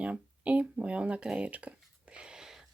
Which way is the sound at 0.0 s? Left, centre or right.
Right.